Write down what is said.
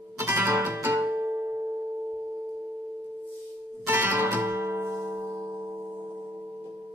(no speech)